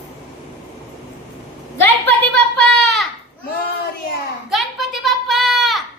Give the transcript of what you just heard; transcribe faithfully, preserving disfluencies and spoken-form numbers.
Ganpati Bappa Morya. Ganpati Bappa.